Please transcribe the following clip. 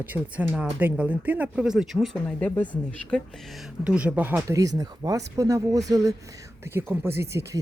Це на День Валентина привезли, чомусь вона йде без знижки. Дуже багато різних ваз понавозили. Такі композиції.